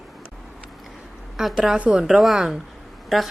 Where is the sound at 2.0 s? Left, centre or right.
Centre.